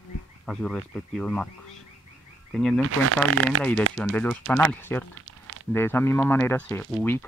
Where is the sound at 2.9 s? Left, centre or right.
Right.